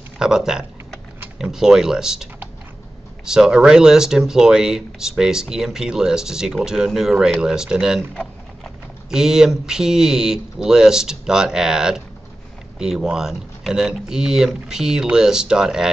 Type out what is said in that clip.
How about that? Employee list. So ArrayList employee space EMP list is equal to a new array list, and then EMP list dot add E1, and then EMP list dot add.